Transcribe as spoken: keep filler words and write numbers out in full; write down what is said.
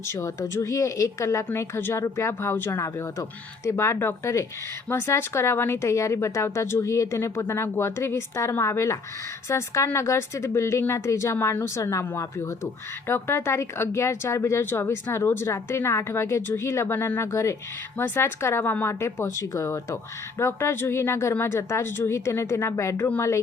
પૂછ્યો હતો. જુહીએ એક કલાકના એક હજાર રૂપિયા ભાવ જણાવ્યો હતો. તે બાદ ડોક્ટરે મસાજ કરાવવાની તૈયારી બતાવતા જુહીએ તેને પોતાના ગોત્રી વિસ્તારમાં આવેલા સંસ્કારનગર સ્થિત બિલ્ડિંગના ત્રીજા માળનું સરનામું આપ્યું હતું. ડોક્ટર તારીખ અગિયાર ચાર બે હજાર ચોવીસના રોજ રાત્રિના આઠ વાગે જુહી લબાનાના ઘરે મસાજ કરાવવા માટે પહોંચી ગયો હતો. ડોક્ટર જુહીના ઘરમાં જતાં જ જુહી તેને તેના બેડરૂમમાં લઈ.